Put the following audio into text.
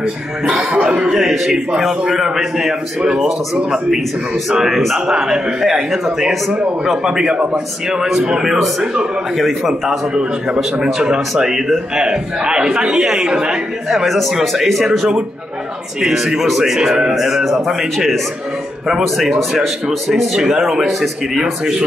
E aí, time, pela primeira vez ganharam o CBLOL, a situação tava tensa pra vocês. Ainda tá, né? É, ainda tá tensa, pra brigar pra parte de cima, mas pelo menos aquele fantasma de rebaixamento já deu uma saída. É, ah, ele tá ali ainda, né? É, mas assim, esse era o jogo tenso de vocês, era exatamente esse. Pra vocês, você acha que vocês chegaram no momento que vocês queriam, vocês